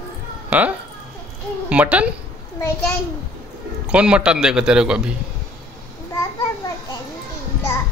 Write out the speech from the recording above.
हाँ, mutton? Mutton. कौन mutton देगा तेरे को अभी? बाबा मटन देगा।